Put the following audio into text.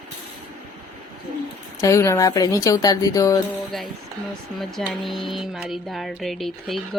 જયું હવે આપણે નીચે ઉતારી દીધો. તો ગાઈસ, મસ્ત મજાની મારી દાળ રેડી થઈ ગઈ.